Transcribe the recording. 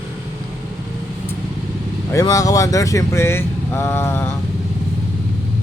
Ayun mga ka-wonder, siyempre,